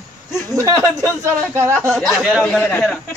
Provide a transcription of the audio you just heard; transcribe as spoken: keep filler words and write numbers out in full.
De un solo descarado. Tijera, tijera, tijera.